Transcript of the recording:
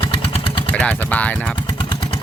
ไปได้สบายนะครับ